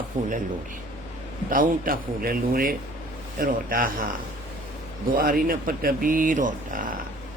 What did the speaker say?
ဖို့လည်းလိုတယ်၊တောင်းတတ်ဖို့လည်းလိုတယ်။အဲ့တော့ဒါဟာဒူအာရီနဲ့ပတ်သက်ပြီးတော့ဒါ။